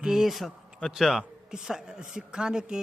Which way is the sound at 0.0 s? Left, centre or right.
Centre.